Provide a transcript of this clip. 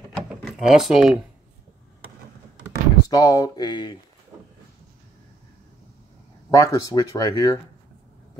I also installed a rocker switch right here.